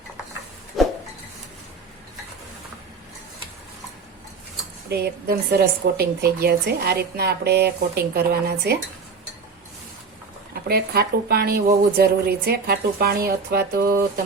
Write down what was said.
આપણે એકદમ સરસ કોટિંગ થઈ ગયા છે. આ રીતના આપણે કોટિંગ કરવાના છે. આપણે ખાટું પાણી હોવું જરૂરી છે. ખાટું પાણી અથવા તો.